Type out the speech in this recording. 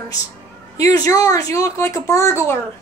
Use yours, you look like a burglar.